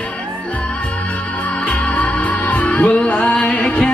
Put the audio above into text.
Well, I can't.